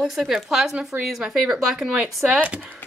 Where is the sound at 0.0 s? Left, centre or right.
Centre.